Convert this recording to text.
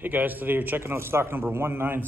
Hey guys, today you're checking out stock number